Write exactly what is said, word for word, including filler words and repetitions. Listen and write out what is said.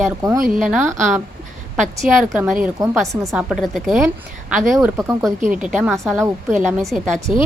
இருக்கும். இல்லைன்னா பச்சையாக இருக்கிற மாதிரி இருக்கும் பசங்க சாப்பிட்றதுக்கு. அதை ஒரு பக்கம் கொதிக்க விட்டுட்டேன். மசாலா, உப்பு எல்லாமே சேர்த்தாச்சு.